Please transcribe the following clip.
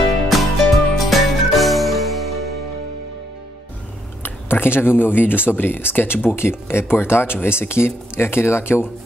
Para quem já viu meu vídeo sobre sketchbook portátil, esse aqui é aquele lá que eu